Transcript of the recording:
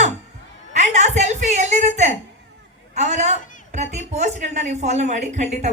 And ಆ selfie ಎಲ್ಲಿರುತ್ತೆ? ಅವರ ಪ್ರತಿ ಪೋಸ್ಟ್ಗಳನ್ನ ನೀವು ಫಾಲೋ ಮಾಡಿ, ಖಂಡಿತ.